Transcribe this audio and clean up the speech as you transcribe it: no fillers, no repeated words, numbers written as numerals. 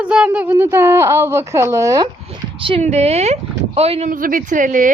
Kazandı bunu da, al bakalım. Şimdi oyunumuzu bitirelim.